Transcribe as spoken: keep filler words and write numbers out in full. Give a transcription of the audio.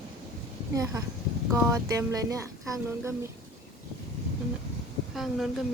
เนี่ยค่ะ กอเต็มเลยเนี่ย ข้างนู้นก็มีนั่นน่ะข้างนู้นก็มี